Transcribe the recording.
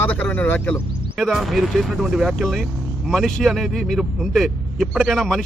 ప్రమాదకరమైన వ్యాఖ్యలు మీద మీరు చేసినటువంటి వ్యాఖ్యల్ని మనిషి అనేది మీరు ఉంటే ఇప్పటికైనా మనిషి.